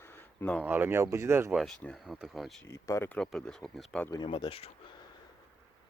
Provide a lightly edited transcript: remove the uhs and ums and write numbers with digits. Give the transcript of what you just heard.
No, ale miał być deszcz właśnie, o to chodzi. I parę kropel dosłownie spadły, nie ma deszczu.